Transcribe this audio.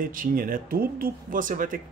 Canetinha, né? Tudo você vai ter que